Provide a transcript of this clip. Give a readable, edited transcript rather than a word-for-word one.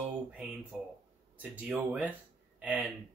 Painful to deal with, and